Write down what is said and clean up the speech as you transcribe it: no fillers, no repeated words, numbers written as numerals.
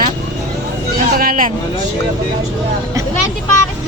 Ang pangalan? 20 pares.